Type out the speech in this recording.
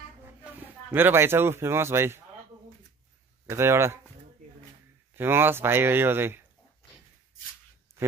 मेरो भाइ छ ऊ फेमस भाइ, यो त एउटा फेमस भाइ हो यो चाहिँ।